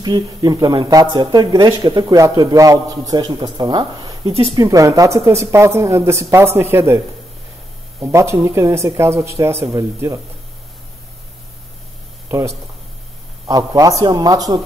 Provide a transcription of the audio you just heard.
Имплементацията грешката, която е била от отсрещната страна, и TCP имплементацията да си парсне хедерите. Обаче никъде не се казва, че трябва да се валидират. Тоест, ако аз имам мачнат